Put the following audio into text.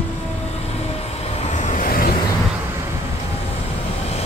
(no speech)